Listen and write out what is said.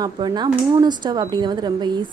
அப்படின்னா 3 ஸ்டெப் அப்படிங்கிறது வந்து ரொம்ப ஈஸி.